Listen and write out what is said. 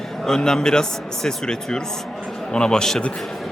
Önden biraz ses üretiyoruz. Ona başladık.